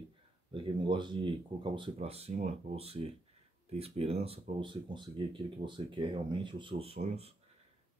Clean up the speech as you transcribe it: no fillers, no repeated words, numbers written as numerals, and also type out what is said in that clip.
Daquele negócio de colocar você pra cima, pra você ter esperança, pra você conseguir aquilo que você quer realmente, os seus sonhos.